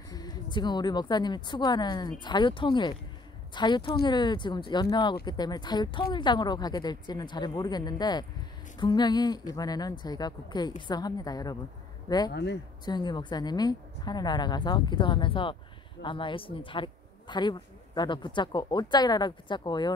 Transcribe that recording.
지금 우리 목사님이 추구하는 자유통일을 지금 연명하고 있기 때문에 자유통일당으로 가게 될지는 잘 모르겠는데 분명히 이번에는 저희가 국회에 입성합니다, 여러분. 왜? 아멘. 주용기 목사님이 하늘나라 가서 기도하면서 아마 예수님 다리라도 붙잡고 옷장이라도 붙잡고.